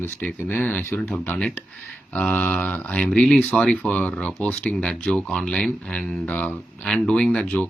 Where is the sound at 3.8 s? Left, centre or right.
Left.